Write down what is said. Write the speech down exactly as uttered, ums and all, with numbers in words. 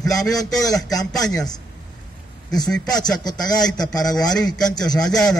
Flameó en todas las campañas de Suipacha, Cotagaita, Paraguarí, Cancha Rayada.